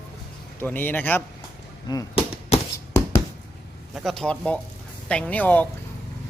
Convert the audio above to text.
ตัวนี้นะครับ แล้วก็ถอดเบาะแต่งนี่ออก